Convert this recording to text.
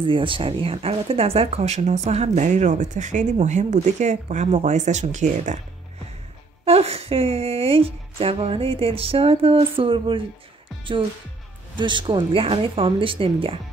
زیاد شبیهن. البته نظر کارشناسا هم در این رابطه خیلی مهم بوده که با هم مقایسهشون کردن. آخی جوانه دلشاد و سوربور جوشکن، دیگه همه فامیلش نمی‌گن.